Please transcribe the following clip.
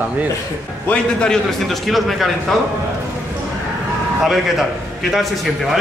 También. Voy a intentar yo 300 kilos, me he calentado. A ver qué tal se siente, ¿vale?